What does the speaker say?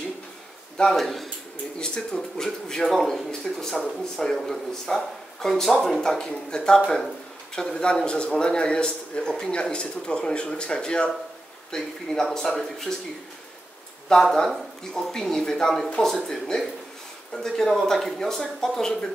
Dalej Instytut Użytków Zielonych, Instytut Sadownictwa i Ogrodnictwa. Końcowym takim etapem przed wydaniem zezwolenia jest opinia Instytutu Ochrony Środowiska, gdzie ja w tej chwili na podstawie tych wszystkich badań i opinii wydanych pozytywnych będę kierował taki wniosek po to, żeby